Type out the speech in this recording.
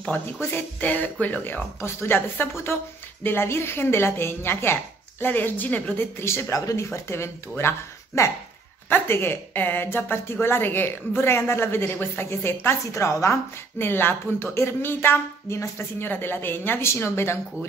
Po' di cosette, quello che ho un po' studiato e saputo della Virgen della Peña, che è la Vergine protettrice proprio di Fuerteventura. Beh, a parte che è già particolare che vorrei andarla a vedere questa chiesetta, si trova nella appunto ermita di Nostra Signora della Peña, vicino Betancuria.